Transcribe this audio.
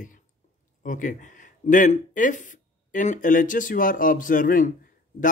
Okay, then if in LHS you are observing